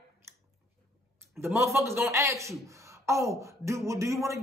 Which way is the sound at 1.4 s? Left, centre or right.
Centre.